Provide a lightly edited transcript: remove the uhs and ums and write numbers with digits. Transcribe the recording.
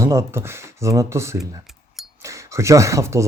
Занадто, занадто сильне. Хоча авто.